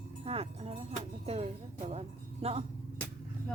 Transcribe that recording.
หากอันนั้นละหากใบเตยแล้วแต่ว่าเนาะ